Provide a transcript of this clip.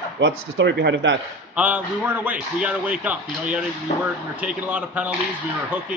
What's the story behind of that? We weren't awake. We got to wake up. You know, we were taking a lot of penalties. We were hooking.